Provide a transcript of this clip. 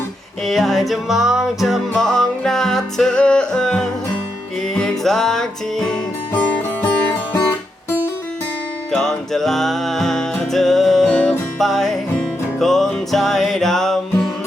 อยากจะมองจะมองหน้าเธอ อีกสักที ก่อนจะลา เธอไป คนใจดำ